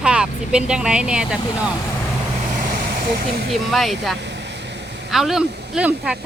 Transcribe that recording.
ภาพสิเป็นจังไรแน่จ้ะพี่น้อง ปลูกทิมทิมๆไว้จ้ะ เอาลืมทัก